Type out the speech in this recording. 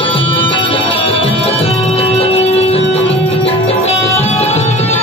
(no speech)